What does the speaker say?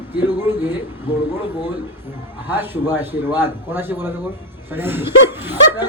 तिळगुळ घे, गोड गोड बोल, हा शुभ आशीर्वाद. कोणाशी बोलायचं गोड? सगळ्यांशी.